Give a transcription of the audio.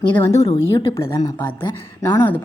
இதை வந்து ஒரு யூடியூப்பில் தான் நான் பார்த்தேன். நானும் அது.